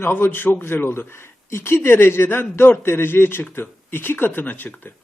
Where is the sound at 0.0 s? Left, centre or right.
Left.